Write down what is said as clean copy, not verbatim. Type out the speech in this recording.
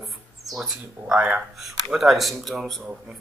40 or higher. What are the symptoms of